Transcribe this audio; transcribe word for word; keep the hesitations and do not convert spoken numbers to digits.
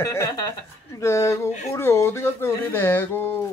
레고 꼬리 어디 갔어, 우리 레고.